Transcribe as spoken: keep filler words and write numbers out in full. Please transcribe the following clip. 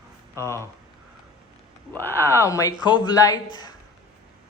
Oh. Wow, may cove light.